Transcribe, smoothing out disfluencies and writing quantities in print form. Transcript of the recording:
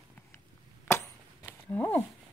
Oh.